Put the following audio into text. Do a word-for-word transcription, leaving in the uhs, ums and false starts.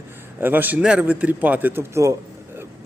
е, ваші нерви тріпати. Тобто.